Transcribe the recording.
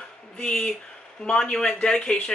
The monument dedication.